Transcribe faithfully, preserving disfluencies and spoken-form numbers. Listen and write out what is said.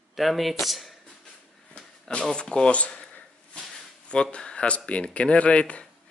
Damage, and of course what has been generated.